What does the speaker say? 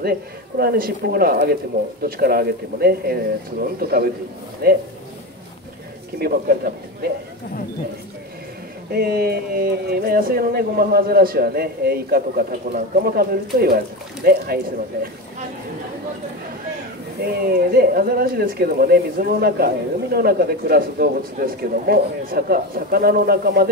で、これはね、尻尾から上げても、どっちから上げてもね、つるんと食べていきますね。黄身ばっかり食べてるね。野生のね、ゴマフアザラシはね、イカとかタコなんかも食べると言われてますね。はい、すいません。で、アザラシですけどもね、水の中、海の中で暮らす動物ですけども、魚の仲間で。